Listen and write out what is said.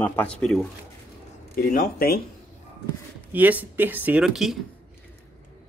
Na parte superior ele não tem. E esse terceiro aqui.